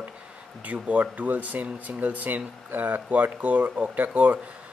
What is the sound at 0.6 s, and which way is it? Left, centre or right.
Speech, right.